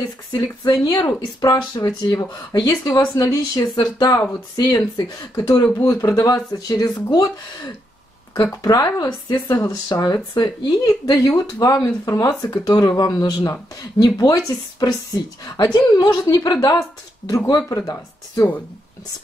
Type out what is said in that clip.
К селекционеру и спрашивайте его, а если у вас в наличии сорта, вот сеянцы, которые будут продаваться через год, как правило, все соглашаются и дают вам информацию, которая вам нужна. Не бойтесь спросить. Один, может, не продаст, другой продаст. Все.